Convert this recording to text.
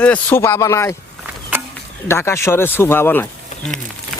Sofa বানায়, ঢাকা শহরে sofa বানায়।